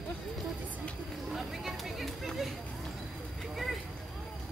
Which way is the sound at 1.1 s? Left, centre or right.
Centre.